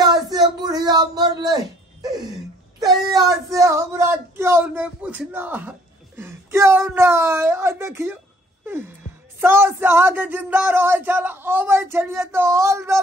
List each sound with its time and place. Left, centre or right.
0.0 s a sound: centre
2.8 s speech: centre
9.4 s speech: centre